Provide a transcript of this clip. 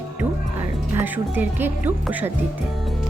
একটু, আর ভাসুরদেরকে একটু প্রসাদ দিতে।